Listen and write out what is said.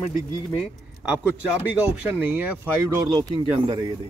डिग्गी में आपको चाबी का ऑप्शन नहीं है, 5 डोर लॉकिंग के अंदर है ये देखिए।